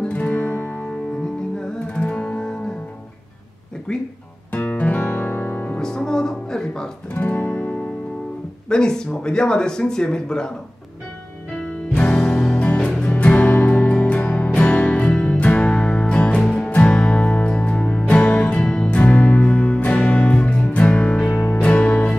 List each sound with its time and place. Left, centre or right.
0.0 s music: left
1.6 s music: centre
3.9 s speech: centre
4.5 s guitar: left
5.0 s music: left
5.8 s music: centre
7.2 s music: left
8.6 s speech: centre
11.6 s music: left
18.9 s music: left